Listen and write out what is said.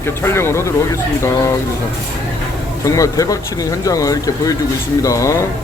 이렇게 촬영을 하도록 하겠습니다. 그래서 정말 대박치는 현장을 이렇게 보여주고 있습니다.